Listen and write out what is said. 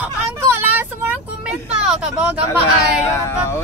Angkut lah, semua orang komen tau kat bawah gambar I. Dia kata,